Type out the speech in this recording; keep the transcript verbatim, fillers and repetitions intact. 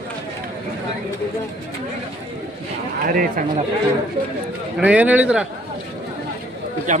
ಭಾರಿ ಸಣ್ಣದಪ್ಪ. ಅಣ್ಣ, ಏನು ಹೇಳಿದ್ರ?